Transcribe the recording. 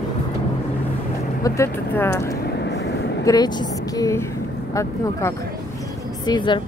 Вот этот греческий, ну как, Caesar.